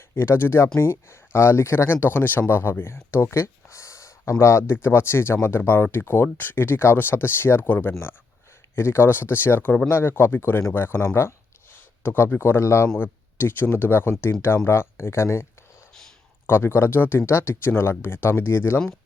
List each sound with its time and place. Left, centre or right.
0.2 s speech: left
13.0 s speech: left
16.5 s speech: left